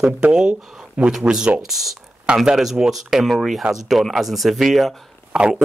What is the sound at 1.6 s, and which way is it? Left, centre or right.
Speech, centre.